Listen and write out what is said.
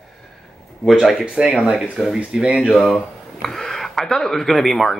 Which I kept saying, I'm like, it's going to be Steve Angello. I thought it was going to be Martin.